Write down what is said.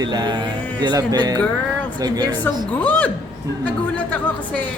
Sila And the Belle, the girls, and they're so good. Nagulat ako kasi.